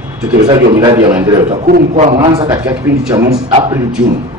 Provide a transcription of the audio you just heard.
Utekelezaji wa miradi ya maendeleo. TAKUKURU mkoa wa Mwanza katika kipindi cha mwezi Aprili Juni.